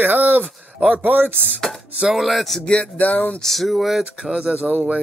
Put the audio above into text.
We have our parts, so let's get down to it, because as always,